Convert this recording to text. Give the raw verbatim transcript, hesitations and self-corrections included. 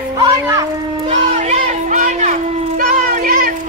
Wojna! To jest wojna! To jest